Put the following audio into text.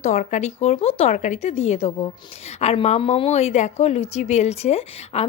তরকারি করব, তরকারিতে দিয়ে দেবো। আর মাম্মামও এই দেখো লুচি বেলছে।